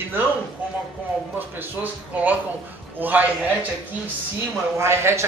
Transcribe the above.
E não como algumas pessoas que colocam o hi-hat aqui em cima, o hi-hat.